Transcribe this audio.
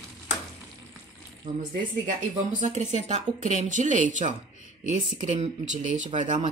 Vamos desligar e vamos acrescentar o creme de leite, ó. Esse creme de leite vai dar uma